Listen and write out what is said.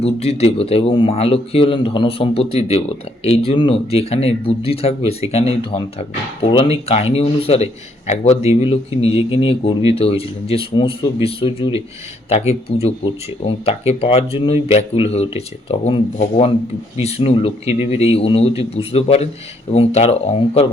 বুদ্ধির দেবতা এবং মা লক্ষ্মী হলেন ধনসম্পত্তির দেবতা। এই জন্য যেখানে বুদ্ধি থাকবে সেখানেই ধন থাকবে। পৌরাণিক কাহিনী অনুসারে একবার দেবী লক্ষ্মী নিজেকে নিয়ে গর্বিত হয়েছিলেন যে সমস্ত বিশ্ব জুড়ে তাকে পুজো করছে এবং তাকে পাওয়ার জন্যই ব্যাকুল হয়ে উঠেছে। তখন ভগবান বিষ্ণু লক্ষ্মী দেবীর এই অনুভূতি বুঝতে পারেন এবং তার অহংকার।